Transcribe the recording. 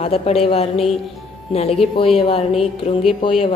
బాధపడేవారిని, నలిగిపోయేవారిని, కృంగిపోయే.